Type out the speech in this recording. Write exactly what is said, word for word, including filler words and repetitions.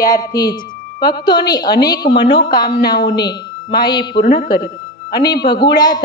ત્યારથી જ ભક્તોની અનેક મનોકામનાઓને માએ પૂર્ણ કરી અને ભગુડા.